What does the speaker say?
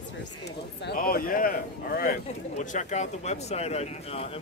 For school. So. Oh, yeah. All right. Well, check out the website at